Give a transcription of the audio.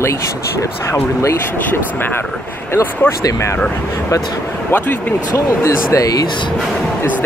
Relationships, how relationships matter. And of course they matter. But what we've been told these days is